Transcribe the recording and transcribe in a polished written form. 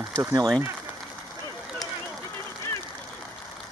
Toch 0-1.